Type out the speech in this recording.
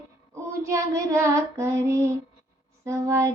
ઉજાગરા કરે. સવારે.